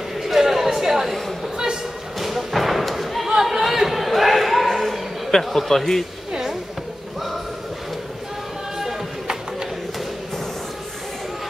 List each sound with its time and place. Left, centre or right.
0.2 s chatter: centre
2.1 s thump: centre
3.3 s chatter: centre
3.6 s a sound: centre
5.4 s speech: centre